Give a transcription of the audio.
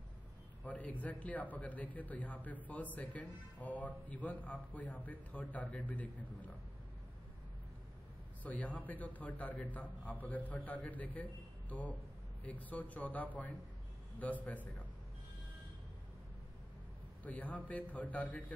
और एग्जैक्टली आप अगर देखें तो यहाँ पे फर्स्ट, सेकंड और इवन आपको यहाँ पे थर्ड टारगेट भी देखने को मिला। सो यहाँ पे जो थर्ड टारगेट था, आप अगर थर्ड टारगेट देखें तो 114.10 पैसे का। तो यहाँ पे थर्ड टारगेट के